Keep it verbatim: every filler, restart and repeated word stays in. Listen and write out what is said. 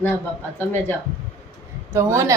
ના બાપા, તમે જાઓ. તો હું ને.